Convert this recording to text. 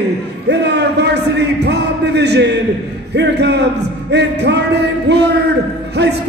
In our varsity pom division, here comes Incarnate Word High School.